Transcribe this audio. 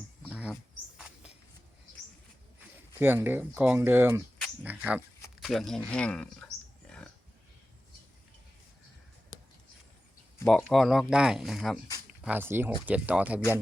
นะครับ เครื่องเดิมกองเดิมนะครับ เครื่องแห้งๆ เบาะก็ล็อกได้นะครับ ภาษี 67 ต่อทะเบียน